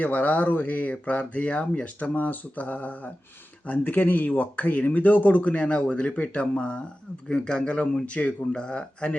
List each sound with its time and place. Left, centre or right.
0.0 s speech: left